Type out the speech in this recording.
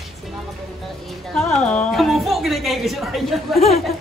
Si mama kung ilang. Hello. Kamupo gini kayo kasi Ryan.